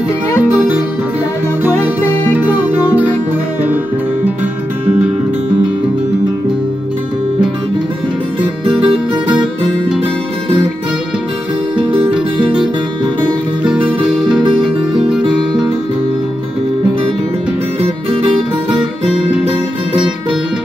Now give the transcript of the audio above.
Si es posible hasta la muerte como recuerdo.